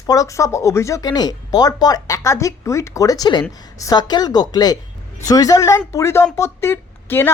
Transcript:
বিস্ফোরক সব অভিযোগ এনে পরপর একাধিক টুইট করেছিলেন সাকেত গোখলে। সুইজারল্যান্ড পুরী দম্পতির কেনা।